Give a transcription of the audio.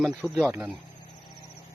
มันสุดยอดแล้วนี่